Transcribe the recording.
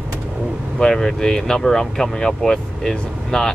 Whatever the number I'm coming up with is not